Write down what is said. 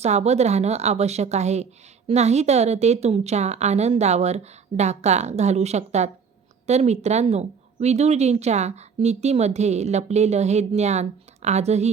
सावध राहणं आवश्यक आहे, नाहीतर ते तुमच्या आनंदावर डाका घालू शकतात. तर मित्रांनो, विदुरजींच्या नीतीमध्ये लपलेलं हे ज्ञान आजही.